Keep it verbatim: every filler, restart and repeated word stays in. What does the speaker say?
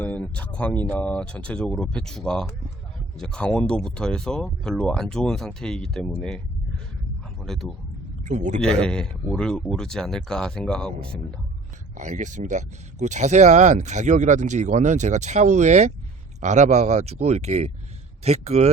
작황이나 전체적으로 배추가 이제 강원도부터 해서 별로 안 좋은 상태이기 때문에 아무래도 좀 오를까요? 예, 오르, 오르지 않을까 생각하고 있습니다. 알겠습니다. 그 자세한 가격이라든지 이거는 제가 차후에 알아봐가지고 이렇게 댓글.